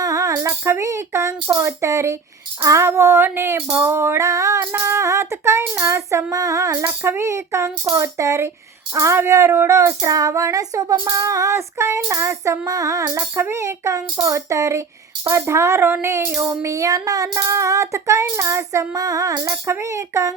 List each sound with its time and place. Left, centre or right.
0.0 s speech: right
4.7 s speech: right
6.3 s a sound: right
6.8 s speech: right
13.1 s speech: right
19.6 s speech: right